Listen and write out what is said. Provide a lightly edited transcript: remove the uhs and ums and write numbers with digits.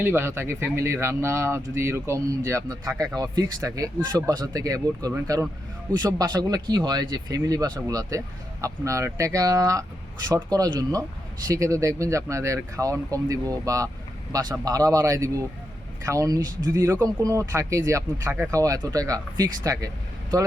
বাসা থাকে, ফ্যামিলির রান্না যদি এরকম যে আপনার থাকা খাওয়া ফিক্স থাকে, ওইসব বাসা থেকে অ্যাভয়েড করবেন। কারণ ওইসব বাসাগুলো কি হয় যে ফ্যামিলি বাসাগুলোতে আপনার টাকা শর্ট করার জন্য সেক্ষেত্রে দেখবেন যে আপনাদের খাওয়ান কম দিব বা বাসা ভাড়া বাড়ায় দিব। খাওয়ান যদি এরকম কোনো থাকে যে আপনার থাকা খাওয়া এত টাকা ফিক্স থাকে, তাহলে।